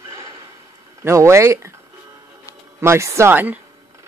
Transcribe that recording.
No, wait. My son.